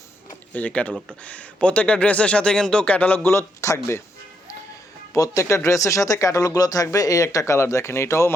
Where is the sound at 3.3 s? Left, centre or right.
Left.